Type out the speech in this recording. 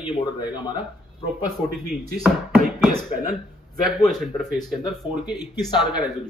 ये मॉडल रहेगा हमारा proper 43 inches IPS panel, webOS interface के अंदर 4K 21 साल का रेजोल्यूशन।